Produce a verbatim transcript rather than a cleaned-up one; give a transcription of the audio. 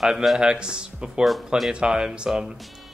I've met Hex before plenty of times. Um,